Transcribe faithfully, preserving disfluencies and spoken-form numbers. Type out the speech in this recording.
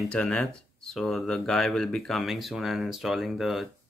Internet. So the guy will be coming soon and installing the